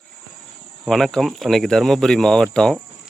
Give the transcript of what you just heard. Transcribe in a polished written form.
வணக்கம். அன்றைக்கி தருமபுரி மாவட்டம்.